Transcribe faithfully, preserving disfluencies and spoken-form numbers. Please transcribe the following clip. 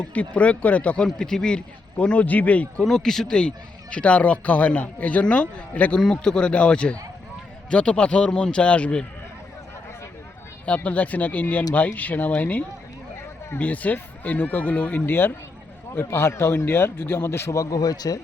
শক্তি প্রয়োগ করে তখন পৃথিবীর কোনো জীবেই কোনো কিছুতেই সেটা আর রক্ষা হয় না। এজন্য এটাকে উন্মুক্ত করে দেওয়া হয়েছে। যত পাথর মন চায় আসবে। আপনারা দেখছেন এক ইন্ডিয়ান ভাই, সেনাবাহিনী, বিএসএফ। এই নৌকাগুলো ইন্ডিয়ার, ওই পাহাড়টাও ইন্ডিয়ার। যদি আমাদের সৌভাগ্য হয়েছে।